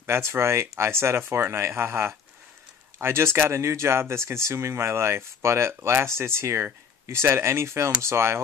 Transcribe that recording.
That's right, I said a fortnight, haha. I just got a new job that's consuming my life, but at last it's here. You said any film, so I